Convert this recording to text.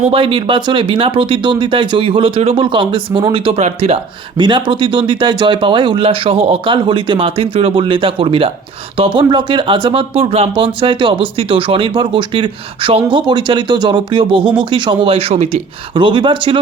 সমবায় নির্বাচনে বিনা প্রতিদ্বন্দ্বিতায় জয়ী হল তৃণমূল কংগ্রেস মনোনীত প্রার্থীরা। বিনা প্রতিদ্বন্দ্বিতায় জয় পাওয়ায় উল্লাস সহ অকাল হোলিতে মাতেন তৃণমূল নেতা কর্মীরা। তপন ব্লকের আজামাতপুর গ্রাম পঞ্চায়েতে অবস্থিত স্বনির্ভর গোষ্ঠীর সংঘ পরিচালিত জনপ্রিয় বহুমুখী সমবায় সমিতি রবিবার ছিল।